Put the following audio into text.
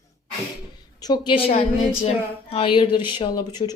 Çok yaşa anneciğim. Hayırdır inşallah bu çocuk.